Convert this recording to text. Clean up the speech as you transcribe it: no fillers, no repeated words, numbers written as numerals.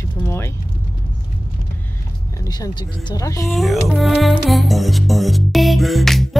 Super mooi. En nu zijn natuurlijk de terrasjes weer open.